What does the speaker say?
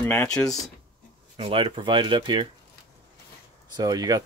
Matches and a lighter provided up here. So you got